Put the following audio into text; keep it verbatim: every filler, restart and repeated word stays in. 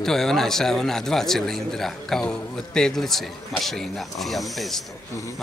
To je onaj sa ona dva cilindra, kao od peglice mašina, Fiat petsto.